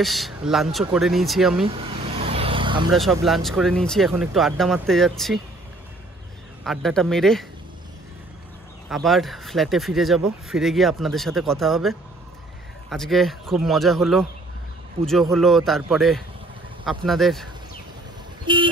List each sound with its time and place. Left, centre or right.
0.0 s speech: centre
1.7 s vehicle: centre
2.9 s speech: centre
6.6 s speech: centre
8.8 s speech: centre
18.4 s vehicle: centre